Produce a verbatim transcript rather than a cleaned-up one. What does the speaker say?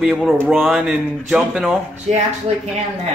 Be able to run and jump and all? She actually can now.